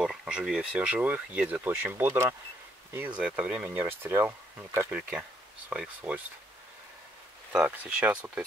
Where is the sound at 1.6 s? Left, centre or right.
Right.